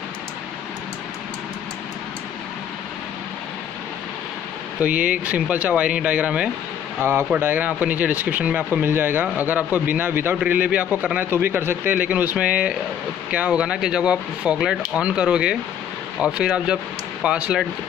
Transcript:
तो ये एक सिंपल सा वायरिंग डायग्राम है, आपको डायग्राम आपको नीचे डिस्क्रिप्शन में आपको मिल जाएगा। अगर आपको बिना विदाउट रिले भी आपको करना है तो भी कर सकते हैं, लेकिन उसमें क्या होगा ना कि जब आप fog light on करोगे और फिर आप जब पास लाइट